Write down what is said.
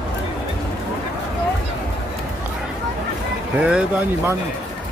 대단히 많은.